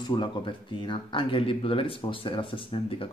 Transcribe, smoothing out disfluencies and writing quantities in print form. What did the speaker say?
Sulla copertina. Anche il libro delle risposte è la stessa identica.